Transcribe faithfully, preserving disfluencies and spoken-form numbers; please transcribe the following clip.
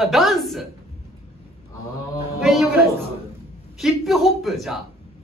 ダンス。あこれよくないですか？ヒップホップ。じゃあ。